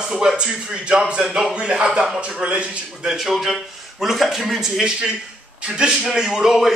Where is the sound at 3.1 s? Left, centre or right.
Centre.